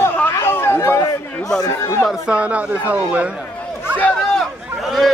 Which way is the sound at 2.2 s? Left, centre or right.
Centre.